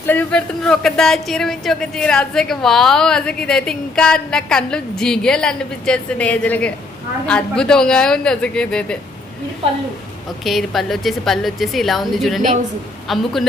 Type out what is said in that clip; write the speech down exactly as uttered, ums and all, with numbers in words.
ఇట్లా చూపెడుతున్నారు ఒక దా చీర మించి ఒక చీర. అసలు వావ్, అసలు ఇదైతే ఇంకా నా కళ్ళు జిగేలు అనిపించేస్తుంది అసలుకి. అద్భుతంగా ఉంది అసలు ఇదైతే. ఇది పళ్ళు. ఓకే, ఇది పళ్ళు వచ్చేసి పళ్ళు వచ్చేసి ఇలా ఉంది చూడండి. బ్లౌజ్. అమ్ముకున్న.